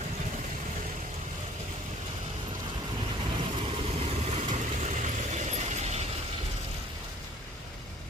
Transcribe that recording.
(no speech)